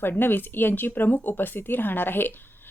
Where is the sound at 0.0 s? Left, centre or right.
Left.